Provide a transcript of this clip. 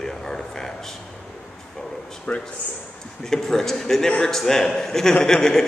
Artifacts, photos. Bricks. Yeah, bricks. They didn't have bricks then.